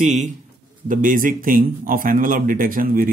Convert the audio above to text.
See the basic thing of envelope detection. We